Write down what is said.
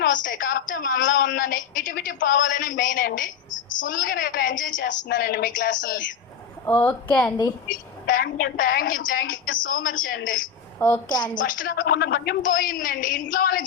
వస్తాయి. కాకపోతే మనలో ఉన్న నెగిటివిటీ పోవాలని మెయిన్ అండి. ఫుల్ గా నేను ఎంజాయ్ చేస్తున్నానండి మీ క్లాసుల్ని. ఓకే అండి. Thank you, thank you, thank you so much అండి. ఓకే అండి. ఫస్ట్ నాకు ఉన్న భయం పోయిందండి. ఇంట్లో వాళ్ళ.